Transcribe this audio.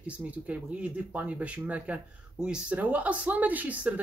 كي سميتو كيبغي يديباني باش ما كان ويسر، هو أصلا ما غاديش يسر.